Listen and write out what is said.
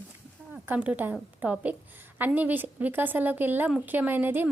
Come to topic. అన్ని వికాసాలకెల్లా ముఖ్యమైనది.